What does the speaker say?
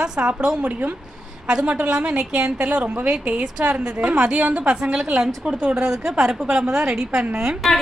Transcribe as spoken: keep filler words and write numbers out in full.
சாப்பிடவும் முடியும். அது மட்டும் இல்லாமல் இன்றைக்கி ஏன்னு தெரியல, ரொம்பவே டேஸ்ட்டாக இருந்தது. மதியம் வந்து பசங்களுக்கு லஞ்ச் கொடுத்து விடுறதுக்கு பருப்பு குழம்பு தான் ரெடி பண்ணேன்.